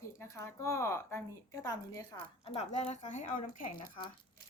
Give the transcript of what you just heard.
พริกนะคะ ก็ตามนี้เลยค่ะ อันดับแรกนะคะ ให้เอาน้ำแข็งนะคะ